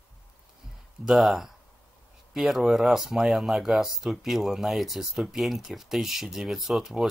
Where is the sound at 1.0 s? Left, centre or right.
Centre.